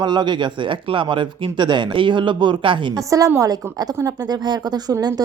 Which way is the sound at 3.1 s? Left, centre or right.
Right.